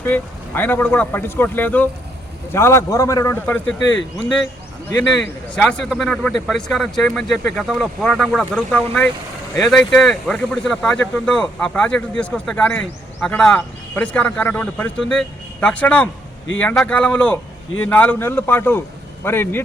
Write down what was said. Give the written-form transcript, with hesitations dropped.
అయినప్పుడు కూడా పట్టించుకోవట్లేదు. చాలా ఘోరమైనటువంటి పరిస్థితి ఉంది. దీన్ని శాశ్వతమైనటువంటి పరిష్కారం చేయమని చెప్పి గతంలో పోరాటం కూడా జరుగుతూ ఉన్నాయి. ఏదైతే వరికపూడిశెల ప్రాజెక్టు ఉందో ఆ ప్రాజెక్టు తీసుకొస్తే కానీ అక్కడ పరిష్కారం కానటువంటి పరిస్థితి ఉంది. తక్షణం ఈ ఎండాకాలంలో ఈ 4 నెలల పాటు మరి నీటి